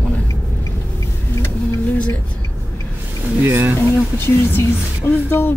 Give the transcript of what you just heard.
I don't want to lose it. Yeah. Any opportunities. Oh, the dog.